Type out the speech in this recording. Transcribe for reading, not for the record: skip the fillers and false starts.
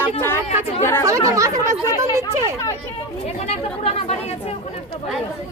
সবাইকে মাসের মাস বেতন দিচ্ছে। এখানে একটা পুরানা বাড়ি আছে, ওখানে একটা বাড়ি আছে।